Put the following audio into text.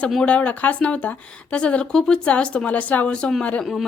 Mood एवढा खास नव्हता. तसं तर खूप उत्साह असतो मला श्रावण सोमवार.